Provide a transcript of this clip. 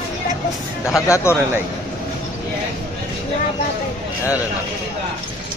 দাদা করে নাই। হ্যাঁ রে না।